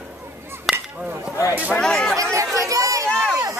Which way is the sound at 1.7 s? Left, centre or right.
Centre.